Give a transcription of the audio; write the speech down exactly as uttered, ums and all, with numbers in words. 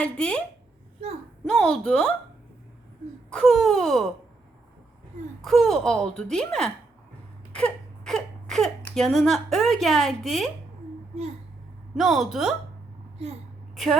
Geldi. Ne oldu? Ku. Ku oldu, değil mi? K, K, K. Yanına Ö geldi. Ne oldu? Kö.